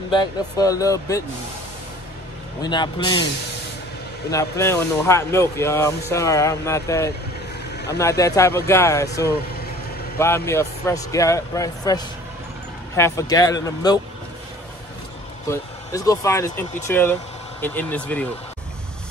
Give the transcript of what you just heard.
Back there for a little bit. And we're not playing. We're not playing with no hot milk, y'all. I'm sorry, I'm not that type of guy. So buy me a fresh half a gallon of milk. But let's go find this empty trailer and end this video.